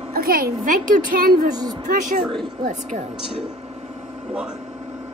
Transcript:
Okay, Vector 10 versus Pressure. 3, Let's go. 2, 1.